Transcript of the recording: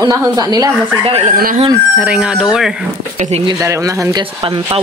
Unahon sa nila, basta dari lang unahon. Dari nga door. Kasi dari unahan guys, pantaw.